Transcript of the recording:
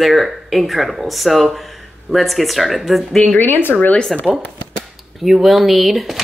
They're incredible. So let's get started. The ingredients are really simple. You will need